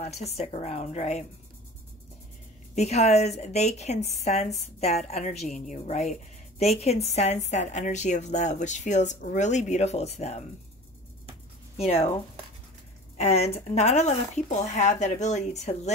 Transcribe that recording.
To stick around, right? Because they can sense that energy in you, right? They can sense that energy of love, which feels really beautiful to them, you know? And not a lot of people have that ability to